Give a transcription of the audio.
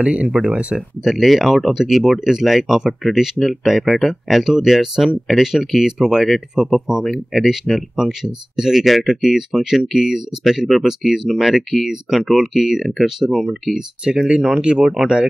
वाली input device है। The layout of the keyboard is like of a traditional typewriter, although there are some additional keys provided for performing additional functions, जैसे कि character keys, function keys, special purpose keys, numeric keys, control keys and cursor movement keys. Secondly, non keyboard और direct